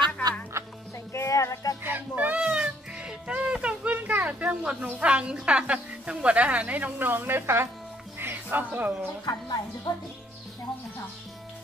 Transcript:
ค่ะใส่แก้วแล้วก็เครื่องบด ขอบคุณค่ะเครื่องบดหนูพังค่ะเครื่องบดอาหารให้น้องๆนะคะ โอ้โห ขันใหม่ด้วยในห้องน้ำ